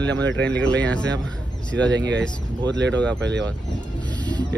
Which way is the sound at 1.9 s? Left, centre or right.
Right.